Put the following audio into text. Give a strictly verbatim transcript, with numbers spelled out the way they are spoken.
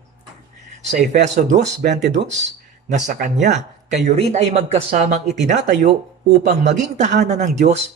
Sa Efeso two twenty-two, na sa Kanya kayo rin ay magkasamang itinatayo upang maging tahanan ng Diyos.